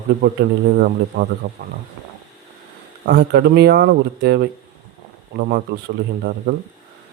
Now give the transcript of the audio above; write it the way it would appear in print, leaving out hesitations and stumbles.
அப்படிப்பட்ட நிலையில் நம்மளை பாதுகாப்பானா. ஆக கடுமையான ஒரு தேவை உலமாக்கள் சொல்லுகின்றார்கள்.